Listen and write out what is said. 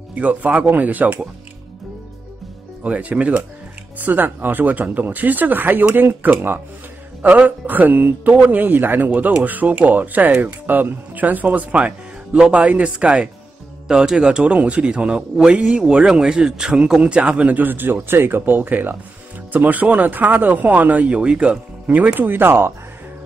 一个发光的一个效果。OK，前面这个刺弹啊是会转动的，其实这个还有点梗啊。而很多年以来呢，我都有说过，在Transformers Prime Robot in the Sky 的这个轴动武器里头呢，唯一我认为是成功加分的，就是只有这个 Bulkhead 了。怎么说呢？它的话呢，有一个你会注意到啊。